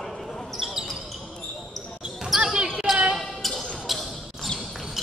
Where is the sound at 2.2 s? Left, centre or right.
Centre.